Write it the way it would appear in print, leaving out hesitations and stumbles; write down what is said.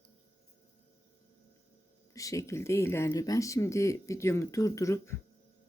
Bu şekilde ilerliyor. Ben şimdi videomu durdurup